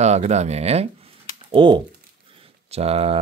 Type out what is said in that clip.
자, 그 다음에 5. 자,